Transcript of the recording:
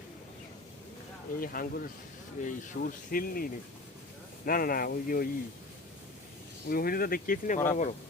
এই হাঙ্গর এই সুর সিলনি না না না, ওই যে ওই ওই ওখানে তো দেখিয়েছি না, বড় বড়।